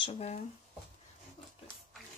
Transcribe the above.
Швы.